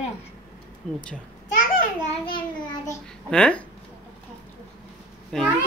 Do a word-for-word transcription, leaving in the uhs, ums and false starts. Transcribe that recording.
अच्छा। हैं?